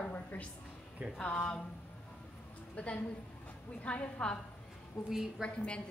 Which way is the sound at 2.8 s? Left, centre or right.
Left.